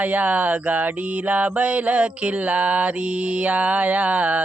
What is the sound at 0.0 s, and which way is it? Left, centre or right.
Mantra, right.